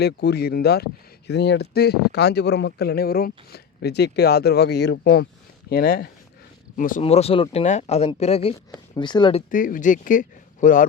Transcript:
கூறியிருந்தார். இதனையடுத்து காஞ்சிபுரம் மக்கள் அனைவரும் விஜய்க்கு ஆதரவாக இருப்போம் என முரசொட்டின. அதன் பிறகு விசில் அடித்து விஜய்க்கு ஒரு.